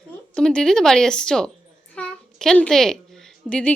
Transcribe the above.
তুমি দিদি তো বাড়ি এসছো? হ্যাঁ। খেলতে দিদি।